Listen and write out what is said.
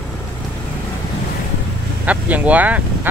Ấp Văn Hóa.